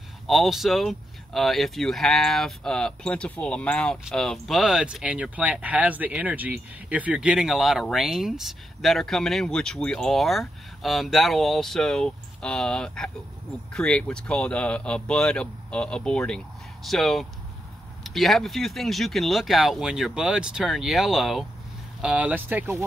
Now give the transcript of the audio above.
Also, if you have a plentiful amount of buds and your plant has the energy, if you're getting a lot of rains that are coming in, which we are, that'll also create what's called a bud aborting. So you have a few things you can look out when your buds turn yellow. Let's take a